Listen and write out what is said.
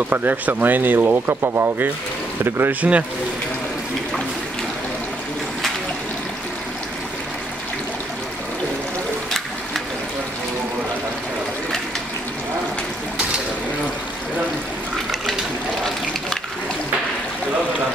Ta lėkštę nueini į lauką, pavalgai ir grąžini.